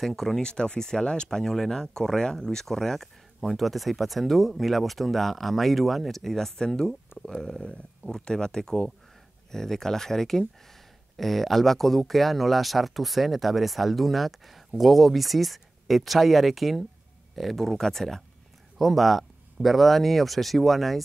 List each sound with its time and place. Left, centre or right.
0.0 s speech: centre
0.4 s speech: centre
7.1 s speech: left
8.0 s speech: centre